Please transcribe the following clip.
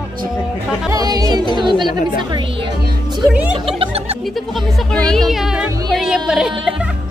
Hi! Dito po pala kami sa Korea. Korea! Dito po kami sa Korea. Korea pa rin.